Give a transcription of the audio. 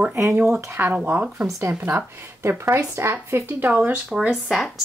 Annual catalog from Stampin' Up. They're priced at $50 for a set.